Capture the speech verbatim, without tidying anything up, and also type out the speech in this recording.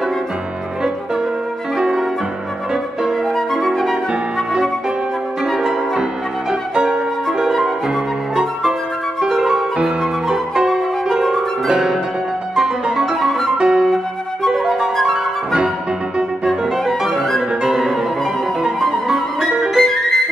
(no speech)